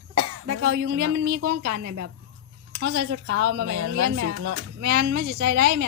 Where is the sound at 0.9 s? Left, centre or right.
Right.